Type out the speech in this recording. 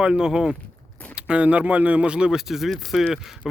Нормальної можливості звідси.